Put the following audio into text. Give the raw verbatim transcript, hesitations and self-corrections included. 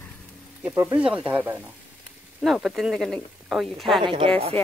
Yeah, pero prince. No, but then they're gonna. Oh, you can, I guess. Yeah.